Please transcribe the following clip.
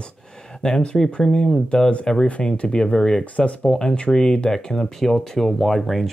The M3 Premium does everything to be a very accessible entry that can appeal to a wide range.